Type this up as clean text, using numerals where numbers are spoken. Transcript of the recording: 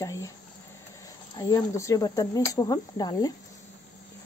चाहिए। आइए हम दूसरे बर्तन में इसको हम डाल लें।